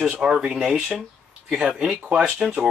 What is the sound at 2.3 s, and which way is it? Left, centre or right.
Speech, centre.